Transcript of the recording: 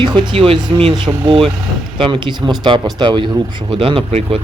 Хотілося змін, щоб були там якісь моста поставити грубшого, да, наприклад.